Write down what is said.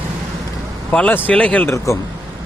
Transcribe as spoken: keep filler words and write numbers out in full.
பல சிலைகள் இருக்கும்.